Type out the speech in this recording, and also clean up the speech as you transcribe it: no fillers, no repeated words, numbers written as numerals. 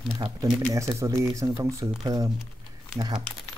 นะครับ ตัวนี้เป็น accessory ซึ่งต้องซื้อเพิ่ม นะครับ